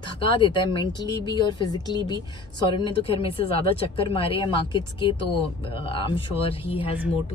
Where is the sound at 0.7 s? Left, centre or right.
Centre.